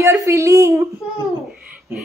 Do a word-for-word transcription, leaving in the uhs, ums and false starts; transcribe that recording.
Your feeling?